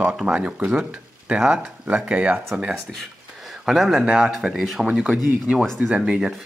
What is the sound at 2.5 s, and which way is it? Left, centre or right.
Speech, centre.